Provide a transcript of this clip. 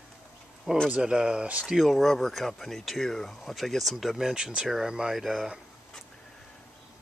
What was it? Steel Rubber Company too. Once I get some dimensions here, I might.